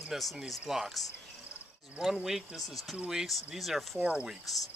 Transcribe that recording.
In these blocks. This is 1 week, this is 2 weeks, these are 4 weeks.